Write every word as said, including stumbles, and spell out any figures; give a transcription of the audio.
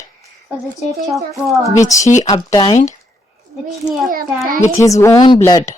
For the church of God, which he obtained which he obtained with his own blood.